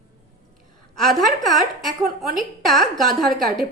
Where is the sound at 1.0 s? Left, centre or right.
Centre.